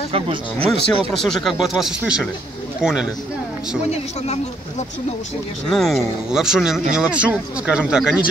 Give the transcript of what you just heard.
Мы все вопросы уже как бы от вас услышали, поняли. Всё. Поняли, что нам лапшу на уши вешают. Ну, лапшу не лапшу, скажем так, они.